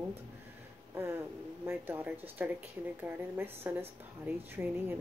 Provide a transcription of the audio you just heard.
My daughter just started kindergarten. My son is potty training, and